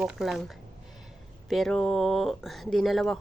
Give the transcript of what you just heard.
Walk lang. Pero dinalawa.